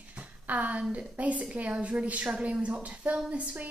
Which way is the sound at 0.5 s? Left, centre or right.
Right.